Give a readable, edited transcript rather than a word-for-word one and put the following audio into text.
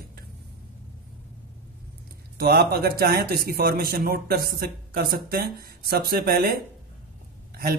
तो आप अगर चाहें तो इसकी फॉर्मेशन नोट कर सकते हैं। सबसे पहले।